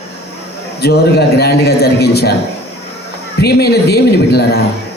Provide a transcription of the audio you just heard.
జోరుగా గ్రాండ్గా జరిగించాను. ప్రియమైన దేవుని బిడ్డలారా,